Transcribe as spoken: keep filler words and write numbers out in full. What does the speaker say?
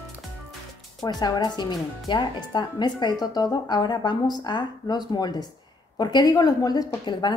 Pues ahora sí, miren, ya está mezcladito todo. Ahora vamos a los moldes. ¿Por qué digo los moldes? Porque les van a